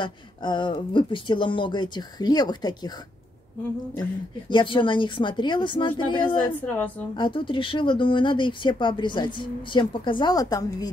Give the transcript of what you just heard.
Выпустила много этих левых таких. Угу. Я все на них смотрела, смотрела. Сразу. А тут решила, думаю, надо их все пообрезать. Угу. Всем показала там в видео.